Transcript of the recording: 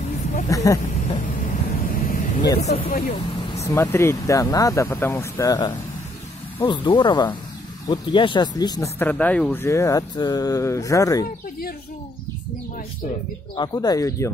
Нет, смотреть, да, надо, потому что, ну, здорово. Вот я сейчас лично страдаю уже от жары. Я подержу, снимай. Что? А куда ее дену?